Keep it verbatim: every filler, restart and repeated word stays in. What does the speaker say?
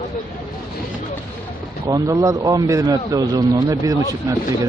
Gondollar on bir metre uzunluğunda, bir buçuk metre.